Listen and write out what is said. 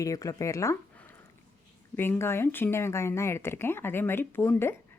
வீடியோக்குள்ளே போயிடலாம். வெங்காயம் சின்ன வெங்காயம் தான் எடுத்திருக்கேன். அதே மாதிரி பூண்டு.